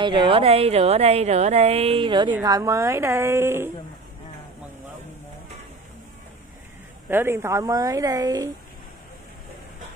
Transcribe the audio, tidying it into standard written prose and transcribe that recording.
Rửa đi, rửa đi, rửa đi, rửa điện thoại mới đi. Rửa điện thoại mới đi.